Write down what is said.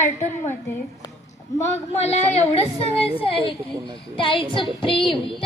कार्टूनमध्ये. मग मला एवढंच सांगायचं आहे की त्या आईचं प्रेम.